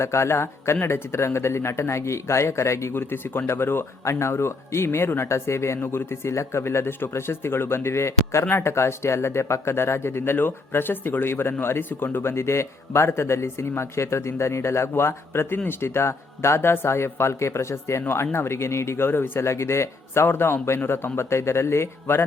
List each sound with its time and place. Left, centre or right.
0.0 s a man's voice: left
18.0 s a man's voice: left